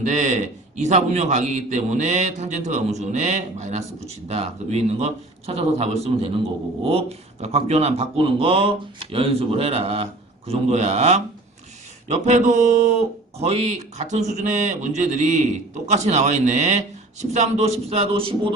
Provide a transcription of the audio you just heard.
이사분면 각이기 때문에 탄젠트가 음수네 마이너스 붙인다. 그 위에 있는 거 찾아서 답을 쓰면 되는 거고. 그러니까 각변환 바꾸는 거 연습을 해라. 그 정도야. 옆에도 거의 같은 수준의 문제들이 똑같이 나와 있네. 13도, 14도, 15도.